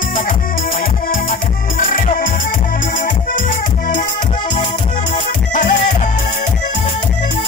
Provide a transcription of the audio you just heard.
Pa' acá, pa' allá, pa' acá.